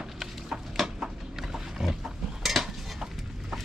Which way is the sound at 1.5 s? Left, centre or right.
Centre.